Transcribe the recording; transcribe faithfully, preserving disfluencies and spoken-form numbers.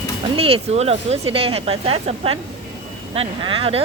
มันรีสูแล้วสูสิได้ให้ประชาสัมพันธ์ นั่นหาเอาเด้อ